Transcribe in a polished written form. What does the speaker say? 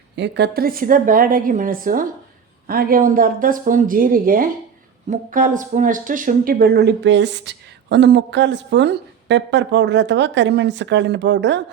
ಈ ಕತ್ತರಿಸಿದ ಬ್ಯಾಡಗಿ ಮೆಣಸು, ಹಾಗೆ ಒಂದು ಅರ್ಧ ಸ್ಪೂನ್ ಜೀರಿಗೆ, 3/4 ಸ್ಪೂನಷ್ಟು ಶುಂಠಿ ಬೆಳ್ಳುಳ್ಳಿ ಪೇಸ್ಟ್, ಒಂದು 3/4 spoon pepper powder ಅಥವಾ ಕರಿಮೆಣಸು ಕಾಳಿನ ಪೌಡ್ರ್.